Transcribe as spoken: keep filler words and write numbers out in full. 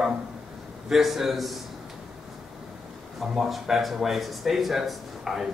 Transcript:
This is a much better way to state it. I